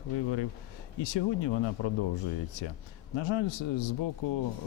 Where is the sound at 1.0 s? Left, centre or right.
Left.